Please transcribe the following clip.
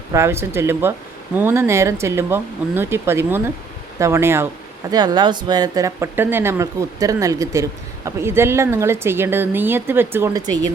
പ്രാവശ്യം ചൊല്ലുമ്പോൾ, 3 നേരം ചൊല്ലുമ്പോൾ 313 തവണയാകും. അത് അള്ളാഹു സുബ്ഹാനഹു വ തആല പെട്ടെന്ന് തന്നെ നമ്മൾക്ക് ഉത്തരം നൽകി തരും. അപ്പോൾ ഇതെല്ലാം നിങ്ങൾ ചെയ്യേണ്ടത് നിയ്യത്ത് വെച്ചുകൊണ്ട് ചെയ്യുന്ന.